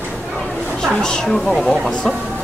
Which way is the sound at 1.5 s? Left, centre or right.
Centre.